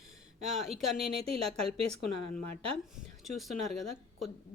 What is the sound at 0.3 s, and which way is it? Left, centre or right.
Speech, right.